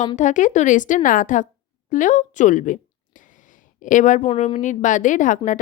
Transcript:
কম থাকে তো রেস্টে না থাকলেও চলবে। এবার 15 মিনিট বাদে ঢাকনাটা।